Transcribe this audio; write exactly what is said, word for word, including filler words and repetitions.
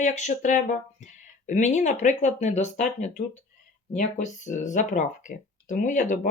Якщо треба. Мені, наприклад, недостатньо тут якось заправки, тому я додаю.